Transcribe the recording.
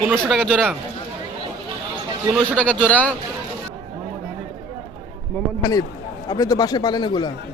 1500 টাকা জোড়া, 1500 টাকা জোড়া। মোহাম্মদ হানিফ, আপনি তো বাসায় পালেন এগুলা?